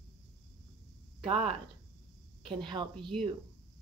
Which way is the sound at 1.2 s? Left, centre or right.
Right.